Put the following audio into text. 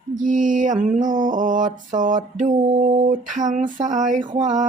เยี่ยมลอดสอดดูทั้งซ้ายขวา